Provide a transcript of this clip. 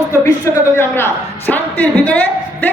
বিশ্বকে যদি আমরা শান্তির ভিতরে।